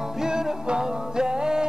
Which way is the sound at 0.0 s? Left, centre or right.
Centre.